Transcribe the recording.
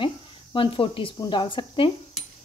1/4 teaspoon डाल सकते हैं।